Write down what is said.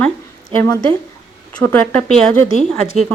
এর মধ্যে ছোট একটা পেঁয়াজও দিই। আজকে।